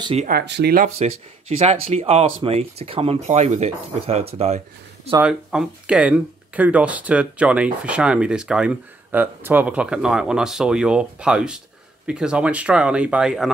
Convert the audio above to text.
She actually loves this. She's actually asked me to come and play with it with her today. So, again, kudos to Johnny for showing me this game at 12 o'clock at night when I saw your post, because I went straight on eBay and